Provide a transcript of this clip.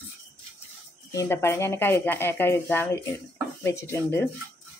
ഈന്തപ്പഴം ഞാൻ കഴുകാൻ വെച്ചിട്ടുണ്ട്.